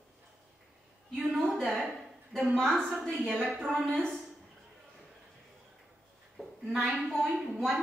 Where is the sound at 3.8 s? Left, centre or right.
Centre.